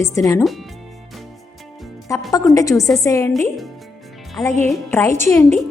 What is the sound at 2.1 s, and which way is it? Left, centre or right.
A woman's voice, centre.